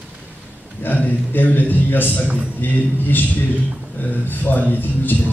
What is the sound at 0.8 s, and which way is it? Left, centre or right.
A man's voice, left.